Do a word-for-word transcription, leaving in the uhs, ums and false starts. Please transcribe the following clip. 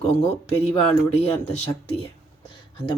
பெரியவாளுடைய அந்த சக்தியை. அந்த.